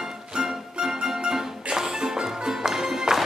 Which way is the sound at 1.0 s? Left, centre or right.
Right.